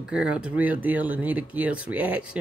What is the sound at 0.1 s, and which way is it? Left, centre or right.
Speech, centre.